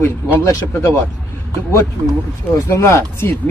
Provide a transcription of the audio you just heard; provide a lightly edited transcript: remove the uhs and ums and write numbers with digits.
Вам легше продавати. От основна ціль.